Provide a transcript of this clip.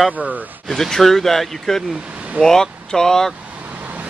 Is it true that you couldn't walk, talk?